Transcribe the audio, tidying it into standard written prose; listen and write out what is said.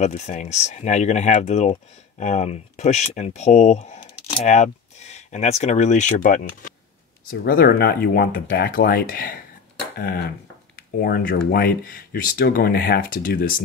Other things. Now you're going to have the little push and pull tab, and that's going to release your button. So whether or not you want the backlight orange or white, you're still going to have to do this.